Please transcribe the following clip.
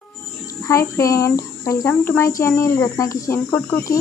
Hi friend, welcome to my channel Ratna Kitchen Food Cooking.